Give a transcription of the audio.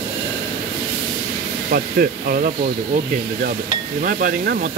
10 அவ்வளோதான் போகுது. ஓகே, இந்த ஜாப் இது மாதிரி பார்த்தீங்கன்னா மொத்தம்.